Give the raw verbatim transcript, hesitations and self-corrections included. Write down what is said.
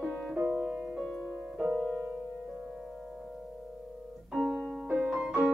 (no speech)